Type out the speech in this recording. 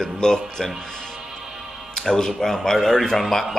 And looked, and I already found